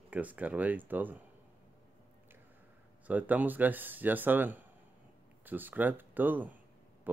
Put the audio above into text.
Que escarbé y todo. So, ahí estamos, guys. Ya saben. Subscribe todo.